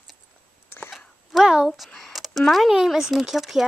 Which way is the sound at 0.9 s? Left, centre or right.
Centre.